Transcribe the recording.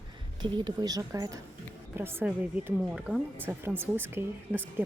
Твідовий жакет. Красивий від Morgan. Це французький, наскільки я